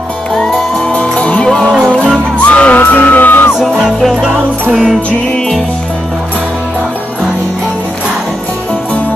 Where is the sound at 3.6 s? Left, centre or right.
Centre.